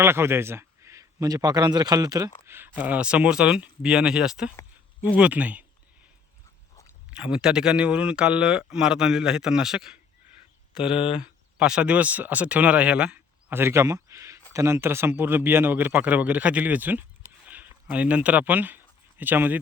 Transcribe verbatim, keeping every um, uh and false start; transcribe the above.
खाऊ द्यायचा, म्हणजे पाखरांना जर खाल्लं तर अ, समोर चालून बियाणं हे जास्त उगवत नाही. आपण त्या ठिकाणी वरून काल मारत आणलेलं आहे तणनाशक. तर अ, पाच सहा दिवस असं ठेवणार आहे ह्याला असं रिकामं. त्यानंतर संपूर्ण बियाणं वगैरे पाखरं वगैरे खातील वेचून आणि नंतर आपण ह्याच्यामध्ये.